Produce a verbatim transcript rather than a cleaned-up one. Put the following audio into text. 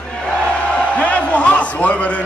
Herr F O H! Was wollen wir denn?